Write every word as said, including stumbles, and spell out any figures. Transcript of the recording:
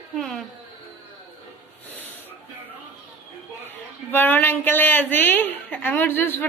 বৰ্মন আংকেলে আজি আঙুৰ জুচ।